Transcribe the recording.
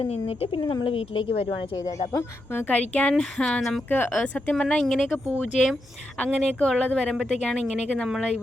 നിന്നിട്ട് പിന്നെ നമ്മൾ വീട്ടിലേക്ക് വരുവാണ് ചെയ്തത്. അപ്പം കഴിക്കാൻ നമുക്ക് സത്യം പറഞ്ഞാൽ ഇങ്ങനെയൊക്കെ പൂജയും അങ്ങനെയൊക്കെ ഉള്ളത് വരുമ്പോഴത്തേക്കാണ് ഇങ്ങനെയൊക്കെ നമ്മൾ.